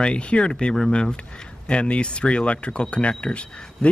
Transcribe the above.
Right here to be removed, and these three electrical connectors.